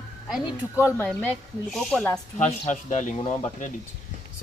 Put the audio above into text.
I need to call my mech. Nilikuwa huko last week. Hush, hush darling, unaomba credit.